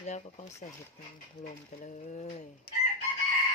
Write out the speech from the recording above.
แล้วก็ใส่เห็ดนางรมไปเลย